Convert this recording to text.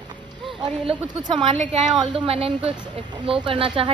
और ये लोग कुछ कुछ सामान लेके आए हैं, ऑल्दो मैंने इनको वो करना चाहा।